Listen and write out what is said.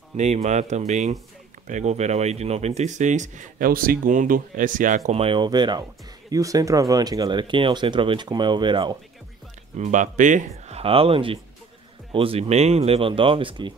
Neymar também pega o overall aí de 96, é o segundo SA com maior overall. E o centroavante, galera, quem é o centroavante com maior overall? Mbappé, Haaland, Osimhen, Lewandowski?